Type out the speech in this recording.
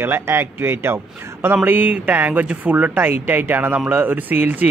Activate ആവും. അപ്പോൾ നമ്മൾ ഈ ടാങ്ക് വെച്ച് ഫുള്ള് ടൈറ്റ് ആയിട്ടാണ് നമ്മൾ ഒരു സീൽ.